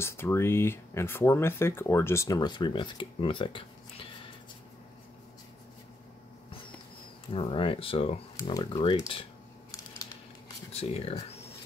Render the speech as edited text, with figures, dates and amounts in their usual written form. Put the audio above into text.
3 and 4 mythic, or just number 3 mythic? All right, so another great, let's see here.